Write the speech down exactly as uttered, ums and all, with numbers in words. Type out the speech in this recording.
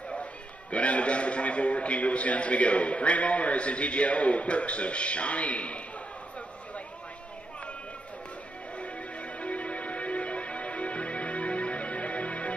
Go down to draw number twenty-four, King Wisconsin we go. Karina Morris and T G O, Perks of Shawnee. So did you like my plan?